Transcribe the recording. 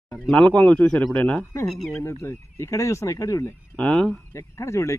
నల్ల కొంగలు చూసారు ఎప్పుడైనా? నేను ఇక్కడే చూస్తున్నా, ఇక్కడ చూడలే. ఎక్కడ చూడలే.